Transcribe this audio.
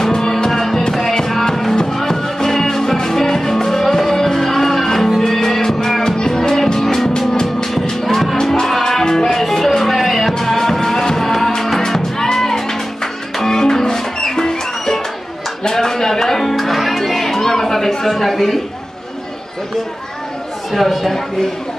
Lapè Bondye avè w. Nou va pase avèk Sè Jacqueline. Sè Jacqueline.